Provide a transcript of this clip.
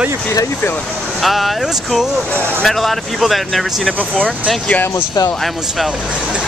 How you, Pete? How you feeling? It was cool. Met a lot of people that have never seen it before. Thank you. I almost fell. I almost fell.